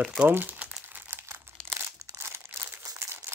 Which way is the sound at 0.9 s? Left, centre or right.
Right.